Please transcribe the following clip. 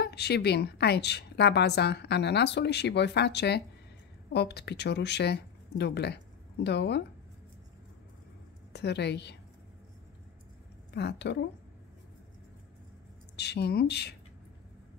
Și vin aici, la baza ananasului și voi face 8 piciorușe duble. 2, 3, 4, 5,